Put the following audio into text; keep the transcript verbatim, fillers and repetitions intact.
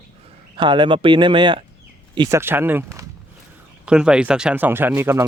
หาอะไรมาปีนได้ไหมอ่ะ อีกสักชั้นหนึ่ง ขึ้นไปอีกสักชั้นสองชั้นนี้กำลัง